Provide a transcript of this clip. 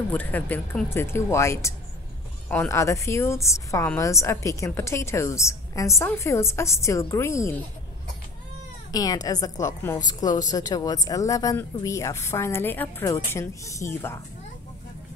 Would have been completely white. On other fields, farmers are picking potatoes, and some fields are still green. And as the clock moves closer towards 11, we are finally approaching Khiva.